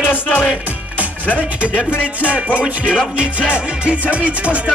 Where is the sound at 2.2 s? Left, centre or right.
Right.